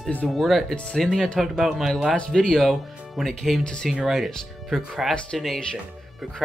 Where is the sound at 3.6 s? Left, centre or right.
Centre.